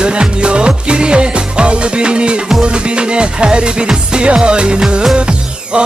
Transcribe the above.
Dönen yok geriye. Al birini vur birine, her birisi aynı.